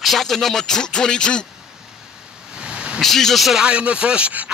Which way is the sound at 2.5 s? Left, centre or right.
Right.